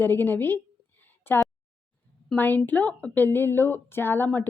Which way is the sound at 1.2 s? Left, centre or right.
Left.